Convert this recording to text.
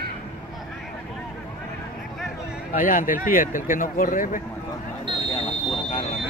Allá anda el 7, el que no corre, ve.